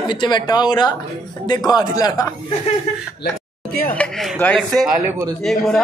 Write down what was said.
पीछे बैठा हो रहा, देखो हाथ हिला रहा। गाइस आले एक बोरा।